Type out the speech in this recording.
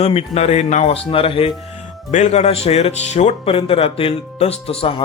न मिटणारे हे नाव असणार आहे. बैलगाडा शर्यत शेवटपर्यंत राहतील तस तसा हा.